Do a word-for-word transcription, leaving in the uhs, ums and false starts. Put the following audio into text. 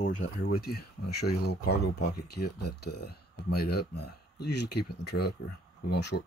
Out here with you. I'm going to show you a little cargo pocket kit that uh, I've made up. And I usually keep it in the truck, or we're going short.